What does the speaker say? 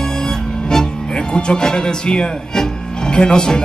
Escucho que le decía que no se la